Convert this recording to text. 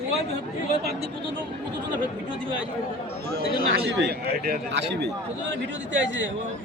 ওই বাদ দিয়ে কতজন ভিডিও দিবে আজ দেখেন না। আসিবে, আসিবে। কতজন ভিডিও দিতে আইছে।